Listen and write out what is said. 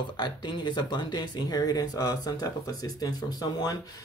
I think it's abundance, inheritance, some type of assistance from someone.